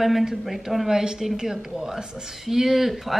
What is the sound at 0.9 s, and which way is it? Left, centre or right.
Speech, centre.